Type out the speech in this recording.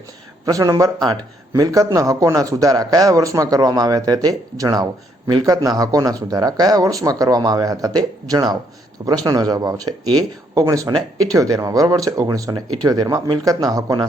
પ્રશ્ન નંબર 8, મિલકતના હકોના સુધારા કયા વર્ષમાં કરવામાં આવ્યા હતા તે જણાવો. મિલકતના હકોના સુધારા કયા વર્ષમાં કરવામાં આવ્યા હતા તે જણાવો. તો પ્રશ્નનો જવાબ આવશે એ, 1978માં, બરોબર છે. 1978માં મિલકતના હકોના.